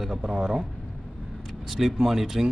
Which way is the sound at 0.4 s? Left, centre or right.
Centre.